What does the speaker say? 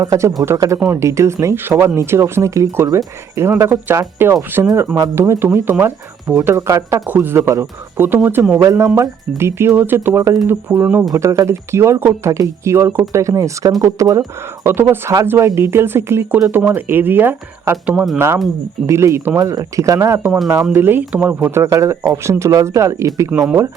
কাছে ভোটার কার্ডের কোনো ডিটেলস নেই, সবার নিচের অপশানে ক্লিক করবে। এখানে দেখো চারটে অপশানের মাধ্যমে তুমি তোমার ভোটার কার্ডটা খুঁজতে পারো। প্রথম হচ্ছে মোবাইল নাম্বার, দ্বিতীয় হচ্ছে তোমার কাছে যদি পুরনো ভোটার কার্ডের কিউআর কোড থাকে, কিউআর কোডটা এখানে স্ক্যান করতে পারো, অথবা সার্চ বাই ডিটেলসে ক্লিক করে তোমার এরিয়া আর তোমার নাম দিলেই, তোমার ঠিকানা আর তোমার নাম দিলেই তোমার ভোটার কার্ডের অপশান চলে আসবে আর এপিক নম্বর।